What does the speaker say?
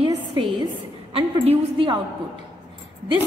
Phase and produce the output. This